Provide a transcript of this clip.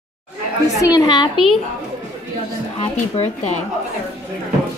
You singing happy? Happy birthday.